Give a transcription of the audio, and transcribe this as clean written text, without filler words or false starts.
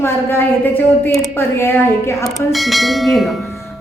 मार्ग आहे, त्याच्यावरती एक पर्याय आहे की आपण शिकून घेणं.